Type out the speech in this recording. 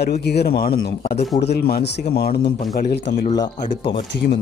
ആരോഗ്യകരമാണെന്നും അത് കൂടുതൽ മാനസികമാണെന്നും പങ്കാളികൾ തമ്മിലുള്ള അടുപ്പം വർദ്ധിക്കുമെന്നും.